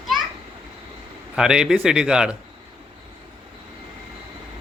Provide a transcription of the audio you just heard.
अरे, ABCD काढ.